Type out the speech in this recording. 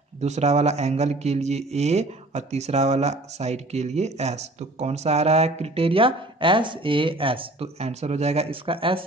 दूसरा वाला एंगल के लिए ए और तीसरा वाला साइड के लिए एस। तो कौन सा आ रहा है क्राइटेरिया? SAS। तो आंसर हो जाएगा इसका।